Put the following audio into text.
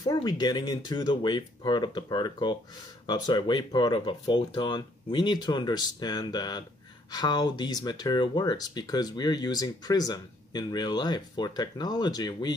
Before we getting into the wave part of the particle, wave part of a photon, we need to understand that how these material works, because we are using prism in real life. For technology, we